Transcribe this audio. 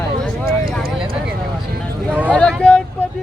Ganpati.